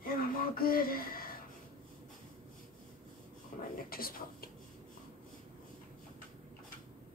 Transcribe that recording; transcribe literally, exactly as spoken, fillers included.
And I'm all good. Oh, my neck just popped.